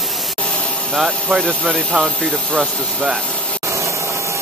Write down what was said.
Not quite as many pound-feet of thrust as that.